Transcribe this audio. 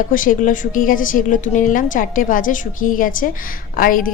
দেখো সেগুলো শুকিয়ে গেছে, সেগুলো তুলে নিলাম। 4টে বাজে, শুকিয়ে গেছে। আর এইদিকে।